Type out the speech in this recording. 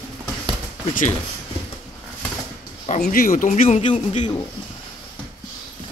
그렇지. 막 움직이고 또 움직이고 움직이고 움직이고.